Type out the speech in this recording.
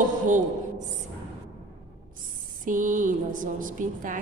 Sim, nós vamos pintar.